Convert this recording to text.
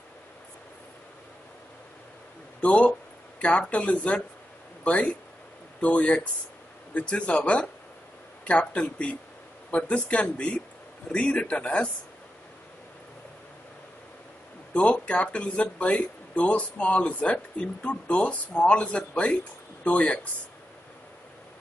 Dou capital Z by dou x, which is our capital B. But this can be rewritten as dou capital Z by dou small z into dou small z by dou x.